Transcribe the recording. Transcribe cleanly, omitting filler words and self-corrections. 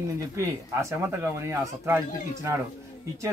అని చెప్పి ఆ శమంతకమణి ఆ సత్రాజిత్తుకి ఇచ్చినాడు. ఇచ్చే.